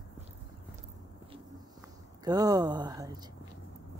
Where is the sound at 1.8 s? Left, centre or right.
Centre.